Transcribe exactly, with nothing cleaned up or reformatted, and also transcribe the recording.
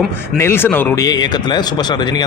Nelson அவருடைய இயக்கத்தில் super star Rajinikanth.